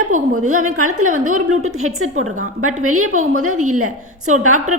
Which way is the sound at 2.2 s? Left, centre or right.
Right.